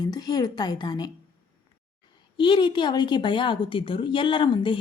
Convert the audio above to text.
ಎಂದು ಹೇಳುತ್ತಾ ಇದ್ದಾನೆ. ಈ ರೀತಿ ಅವಳಿಗೆ ಭಯ ಆಗುತ್ತಿದ್ದರೂ ಎಲ್ಲರ ಮುಂದೆ.